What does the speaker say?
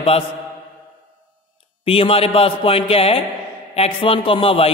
पास, P हमारे पास point क्या है, x1, y।